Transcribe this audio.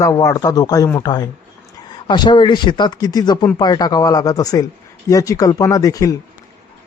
वाढता धोकाही मोठा आहे. अशा वेळी शेतात किती जपून पाय टाकावा लागत असेल याची कल्पना देखील.